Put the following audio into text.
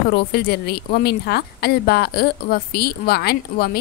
ഹുറൂഫിൽ ജർറി. വമിൻഹ അൽ ബാ വഫി വഅൻ വമിൻ.